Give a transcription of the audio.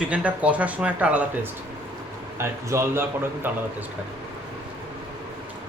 চিকেনটা কষার সময় একটা আলাদা টেস্ট, আর জল দেওয়ার পরেও কিন্তু আলাদা টেস্ট হয়।